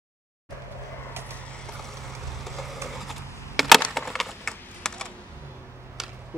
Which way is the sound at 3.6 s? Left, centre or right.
Centre.